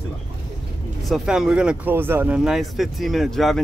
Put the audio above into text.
So fam, we're gonna close out in a nice 15-minute driving.